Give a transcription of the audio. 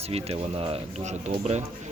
Світе вона дуже добре.